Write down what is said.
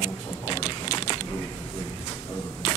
On some part or something to get it completed other than.